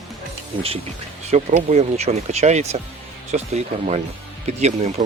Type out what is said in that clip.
Інший бік. Все пробуємо, нічого не качається, все стоїть нормально. Під'єднуємо.